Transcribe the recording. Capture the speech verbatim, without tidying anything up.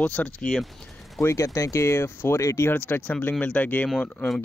बहुत सर्च किए, कोई कहते हैं कि four eighty hertz touch sampling मिलता है गेम और।